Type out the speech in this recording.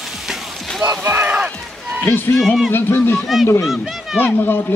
Race 420 on the way. Brian Miracle.